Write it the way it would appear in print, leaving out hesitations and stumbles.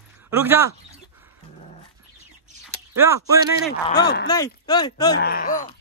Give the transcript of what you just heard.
रुक जा। या, ओए, नहीं नहीं, ओ, नहीं, ओए, ओए।